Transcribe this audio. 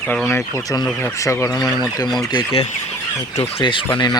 কারণ এই প্রচণ্ড ব্যবসা গরমের মধ্যে মুরগিকে একটু ফ্রেশ পানি না।